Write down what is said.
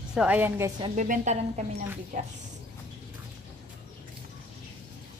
So, ayan guys, nagbebenta rin kami ng bigas.